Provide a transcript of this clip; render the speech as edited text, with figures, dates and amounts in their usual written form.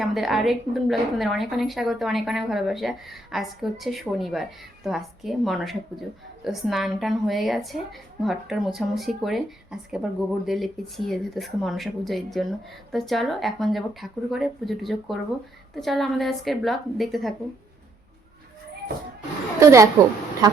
আমাদের আরও এক নতুন ব্লগে তোমাদের অনেক অনেক স্বাগত, অনেক অনেক ভালোবাসা। আজকে হচ্ছে শনিবার, তো আজকে মনসা পুজো। তো স্নান টান হয়ে গেছে, ঘরটার মোছামুছি করে আজকে আবার গোবর দিয়ে লেপেছি, যেহেতু আজকে মনসা পুজো এর জন্য। তো চলো এখন যাবো ঠাকুর ঘরে, পুজো টুজো করবো। তো চলো আমাদের আজকের ব্লগ দেখতে থাকো। তো দেখো।